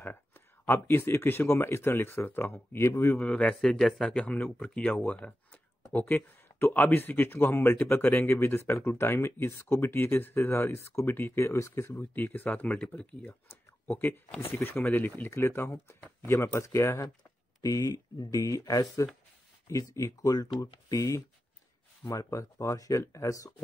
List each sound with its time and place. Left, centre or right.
0.0 s a sound: left
0.7 s speech: left
3.2 s speech: centre
13.8 s speech: left